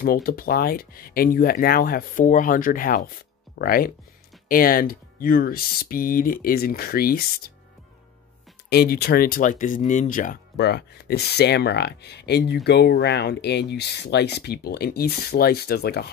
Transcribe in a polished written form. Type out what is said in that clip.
Multiplied, and you now have 400 health, right? And your speed is increased, and you turn into like this ninja, bruh, this samurai, and you go around and you slice people, and each slice does like